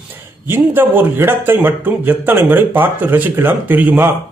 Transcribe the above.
இந்த ஒரு இடத்தை மட்டும் எத்தனை முறை பார்த்து ரசிக்கலாம் தெரியுமா?